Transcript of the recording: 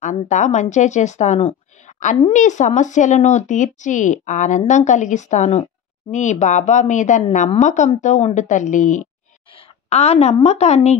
అంతా మంచే చేస్తాను. అన్ని సమస్యలను తీర్చి ఆనందం కలిగిస్తాను. నీ బాబా మీద నమ్మకంతో ఉండు తల్లి. ఆ నమ్మకాన్ని.